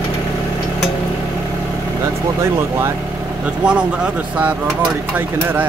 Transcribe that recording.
That's what they look like. There's one on the other side, but I've already taken that out.